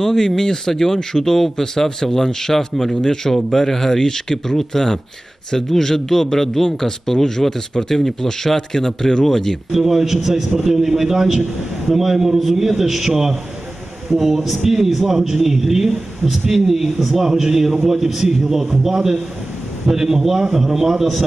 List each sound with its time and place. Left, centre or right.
0.0 s speech: centre
9.7 s a man's voice: centre